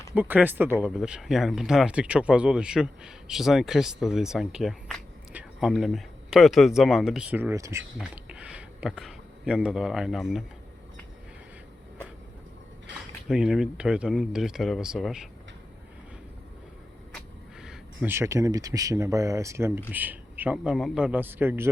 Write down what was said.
Bu Cresta da olabilir. Yani bunlar artık çok fazla oluyor. Şu sanki Cresta değil sanki ya. Amblemi. Toyota zamanında bir sürü üretmiş bunlar. Bak yanında da var aynı amblem. Burada yine bir Toyota'nın drift arabası var. Bunun şakeni bitmiş yine, bayağı eskiden bitmiş. Jantlar mantlar, lastikler güzel.